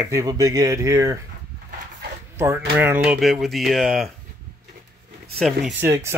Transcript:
People, Big Ed here, farting around a little bit with the 76.